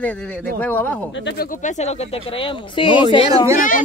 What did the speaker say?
De juego abajo. No te preocupes, es lo que te creemos. Sí, no, vieran cómo.